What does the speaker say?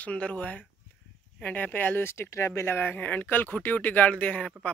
सुंदर हुआ है। एंड यहाँ पे yellow stick trap भी लगाए हैं। एंड कल खूटी वूटी गाड़ दिए हैं यहाँ पे।